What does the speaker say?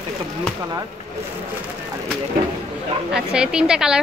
একটা blue colour, আর এই একটা। আচ্ছা, এই তিনটা কালার।